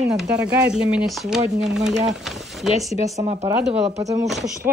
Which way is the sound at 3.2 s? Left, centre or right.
Right.